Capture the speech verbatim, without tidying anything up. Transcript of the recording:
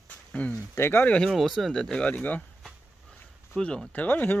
음, 대가리가 힘을 못 쓰는데, 대가리가. 그죠? 대가리가 힘을.